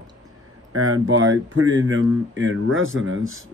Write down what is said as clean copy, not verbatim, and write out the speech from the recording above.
And by putting them in resonance